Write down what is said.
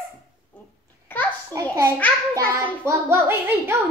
Cause she is. Okay, Dad. Whoa, whoa, wait, wait, no.